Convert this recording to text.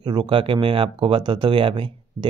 रुका के मैं आपको बताता हूँ। यहाँ पे।